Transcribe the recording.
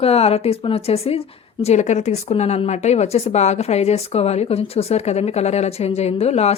అర tea spoon వచ్చేసి జీలకర్ర తీసుకున్నాను అనమాట. ఇవి వచ్చేసి బాగా ఫ్రై చేసుకోవాలి. కొంచెం చూసారు కదండి కలర్ ఎలా చేంజ్ అయిందో.